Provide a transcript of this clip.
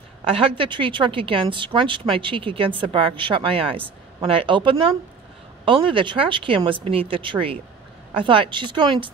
I hugged the tree trunk again, scrunched my cheek against the bark, shut my eyes. When I opened them, only the trash can was beneath the tree. I thought, she's going.